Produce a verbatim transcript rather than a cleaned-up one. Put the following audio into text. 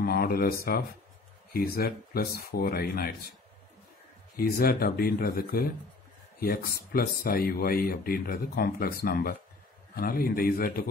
Modulus of z plus four ஐன்னு ஆயிடுச்சு. Z அப்படின்றதுக்கு X plus ஐஒய் அப்படின்றது காம்ப்ளெக்ஸ் நம்பர். அதனால் இந்த இசட்டுக்கு.